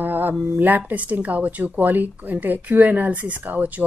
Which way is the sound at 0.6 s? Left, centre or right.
Right.